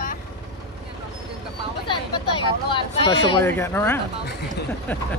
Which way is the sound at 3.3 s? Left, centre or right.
Centre.